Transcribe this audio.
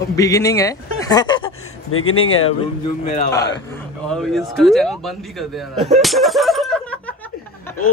Beginning है, beginning है अभी। झूम झूम मेरा भाई। और इसका चैनल बंद ही कर दिया।